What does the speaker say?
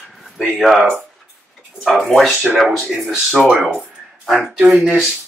the moisture levels in the soil. And doing this